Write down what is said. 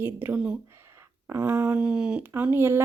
ಇದ್ರೂ ಅವನು ಎಲ್ಲ.